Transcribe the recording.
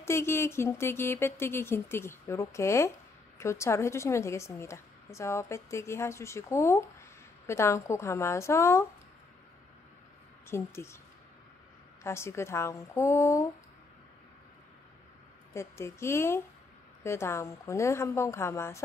빼뜨기, 긴뜨기, 빼뜨기, 긴뜨기 요렇게 교차로 해주시면 되겠습니다. 그래서 빼뜨기 해주시고 그 다음 코 감아서 긴뜨기, 다시 그 다음 코 빼뜨기, 그 다음 코는 한번 감아서.